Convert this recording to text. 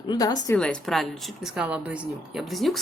Ну да, стрілець, правильно, чуть не сказала близнюк. Я близнюк.